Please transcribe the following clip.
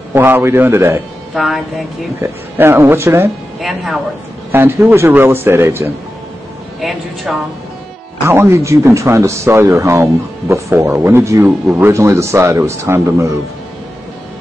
Well, how are we doing today? Fine, thank you. Okay. And what's your name? Ann Howarth. And who was your real estate agent? Andrew Chong. How long had you been trying to sell your home before? When did you originally decide it was time to move?